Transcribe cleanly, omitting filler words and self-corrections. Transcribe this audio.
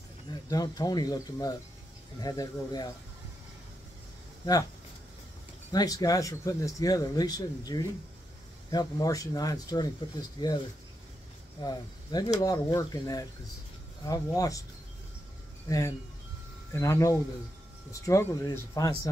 Tony looked them up and had that wrote out. Now, thanks guys for putting this together. Alicia and Judy, helping Marcia and I and Sterling put this together. They do a lot of work in that because I've watched and I know the struggle it is to find something.